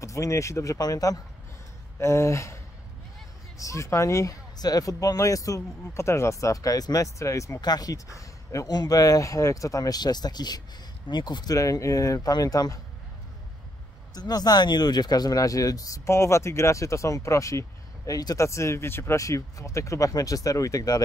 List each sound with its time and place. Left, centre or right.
0.0 s speech: left
0.7 s speech: left
2.0 s speech: left
4.6 s speech: left
7.6 s speech: left
11.1 s speech: left
11.5 s speech: left
14.1 s speech: left
16.1 s speech: left
19.1 s speech: left